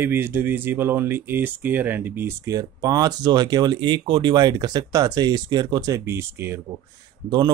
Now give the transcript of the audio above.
Is divisible only a square and b square. 5 जो है केवल एक को डिवाइड कर सकता है, चाहे ए स्क्वायर को चाहे बी स्क्वायर को, दोनों।